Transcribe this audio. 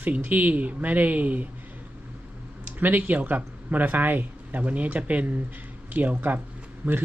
สิ่งที่ไม่ได้เกี่ยวกับมอเตอร์ไซค์แต่วันนี้จะเป็นเกี่ยวกับมือถือ